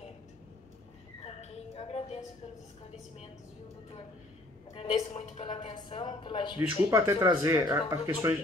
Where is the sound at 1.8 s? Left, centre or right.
Left.